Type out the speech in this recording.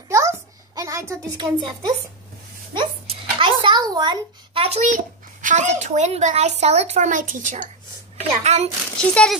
Those, and I thought this can have this. This. I sell one. Actually, has a twin, but I sell it for my teacher. Yeah. And she said it's